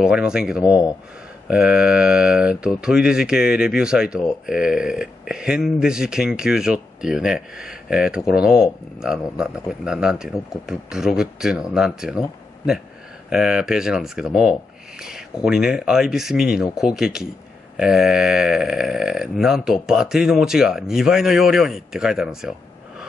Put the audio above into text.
わかりませんけども、トイデジ系レビューサイト、変デジ研究所っていうね、ところの、これ、なんていうの、これブログっていうの、なんていうのね、ページなんですけども、ここにね、アイビスミニの後継機、なんとバッテリーの持ちが2倍の容量にって書いてあるんですよ。